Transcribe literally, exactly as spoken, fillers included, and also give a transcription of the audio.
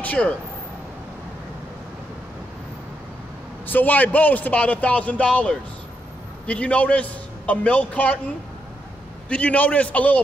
So why boast about a thousand dollars? Did you notice a milk carton? Did you notice a little